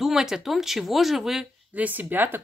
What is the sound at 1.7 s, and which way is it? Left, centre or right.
Speech, right.